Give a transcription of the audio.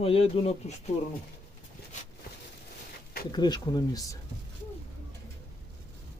А я йду на ту сторону. Це кришку на місце.